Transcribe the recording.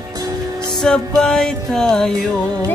Sabay tayo.